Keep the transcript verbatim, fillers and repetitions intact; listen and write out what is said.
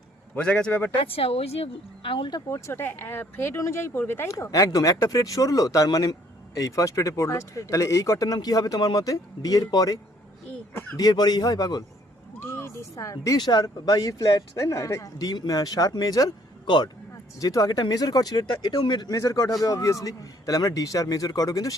বোঝা গেছে ব্যাপারটা? আচ্ছা, ওই যে আঙুলটা পড়ছে ওটা ফ্রেট অনুযায়ী পড়বে, তাই তো? একদম, একটা ফ্রেট সরলো, তার মানে এই ফার্স্ট ফ্রেটে পড়লো। First fret এ। তাহলে এই কর্ডটার নাম কি হবে তোমার মতে? ডি এর পরে? ই। ডি এর পরে ই হয় পাগল? D, D sharp. D sharp বা ই ফ্ল্যাট, তাই না? এটা D sharp major chord. আচ্ছা। যেহেতু আগেটা মেজর কর্ড ছিল, এটা এটাও মেজর কর্ড হবে অবভিয়াসলি। তাহলে আমরা D sharp major কর্ডও কিন্তু।